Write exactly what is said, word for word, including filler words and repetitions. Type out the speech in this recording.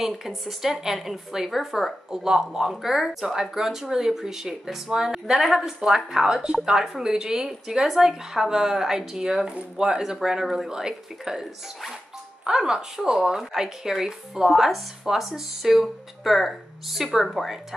Consistent and in flavor for a lot longer. So I've grown to really appreciate this one. Then I have this black pouch, got it from Muji. Do you guys like have an idea of what is a brand I really like? Because I'm not sure. I carry floss. Floss is super, super important to